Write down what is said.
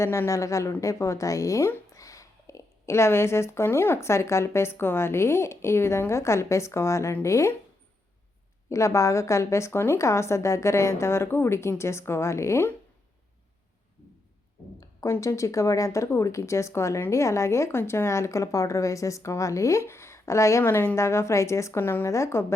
ఏదైనా నలకలు ఉంటే పోతాయి. ఇలా వేసేసుకొని ఒకసారి కలిపేసుకోవాలి. ఈ విధంగా కలిపేసుకోవాలండి. ఇలా బాగా కలిపేసుకొని కాస్త దగ్గర అయ్యేంత వరకు ఉడికించేసుకోవాలి. కొంచెం చిక్కబడేంత వరకు ఉడికించేసుకోవాలండి. అలాగే కొంచెం యాలకుల పౌడర్ వేసేసుకోవాలి. అలాగే మనం ఇందాక ఫ్రై చేసుకున్నాం కదా కొబ్బరి.